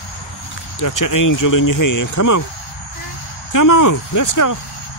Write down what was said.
Got your angel in your hand. Come on. Come on. Let's go.